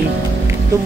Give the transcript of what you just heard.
तो।